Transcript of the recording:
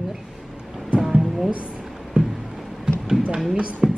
За, мусс. За, mist.